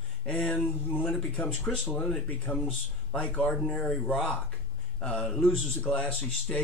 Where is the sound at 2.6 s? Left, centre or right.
Left.